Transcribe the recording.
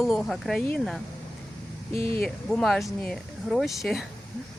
Волога країна і бумажні гроші.